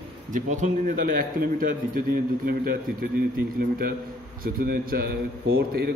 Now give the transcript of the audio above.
যে প্রথম দিনে তাহলে 1 কিলোমিটার, দ্বিতীয় দিনে 2 কিলোমিটার, তৃতীয় দিনে 3 কিলোমিটার, চতুর্থ দিনে ফোর্থ, এরকম।